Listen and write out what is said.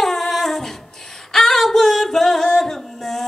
I would run a mile.